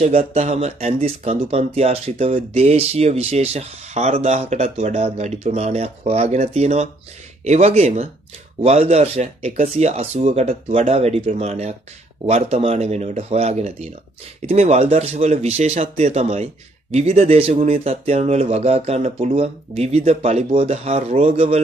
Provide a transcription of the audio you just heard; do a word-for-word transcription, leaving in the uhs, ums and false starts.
ගත්තහම ඇන්දිස් කඳු පන්ති ආශ්‍රිතව දේශීය විශේෂ හාරදාහකටත් වඩා වැඩි ප්‍රමාණයක් හොයාගෙන තියෙනවා. ඒ වගේම වල්දර්ශ එකසිය අසූවකටත් වඩා වැඩි ප්‍රමාණයක් වර්තමාන වෙනකොට හොයාගෙන තියෙනවා. ඉතින් මේ වල්දර්ශවල විශේෂත්වය තමයි විවිධ දේශගුණීය තත්ත්වයන් වල වගා කරන්න පුළුවන් විවිධ පලිබෝධ හා රෝගවල.